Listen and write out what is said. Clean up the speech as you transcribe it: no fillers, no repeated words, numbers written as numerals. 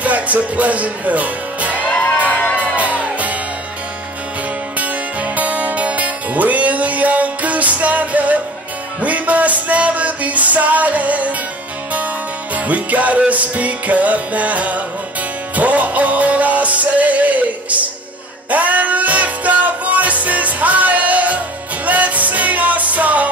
Back to Pleasantville. We're the young who stand up. We must never be silent. We gotta speak up now for all our sakes and lift our voices higher. Let's sing our song.